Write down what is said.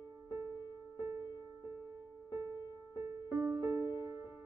(no speech)